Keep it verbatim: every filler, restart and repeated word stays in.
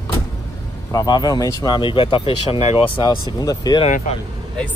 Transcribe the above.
Provavelmente meu amigo vai estar fechando negócio na segunda-feira, né, Fabinho? É isso.